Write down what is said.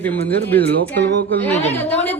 મંદિર બીજું local vocal નહીં ગમે. તમને.